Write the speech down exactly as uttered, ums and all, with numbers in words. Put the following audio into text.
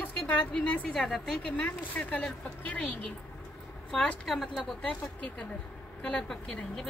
उसके बाद भी मैसेज आ जाते हैं कि मैम इसका कलर पक्के रहेंगे। फास्ट का मतलब होता है पक्के कलर, कलर पक्के रहेंगे।